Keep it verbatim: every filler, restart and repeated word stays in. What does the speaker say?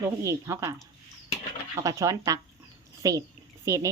ลงอีก เฮาก็เอากระชอนตักเศษเศษใน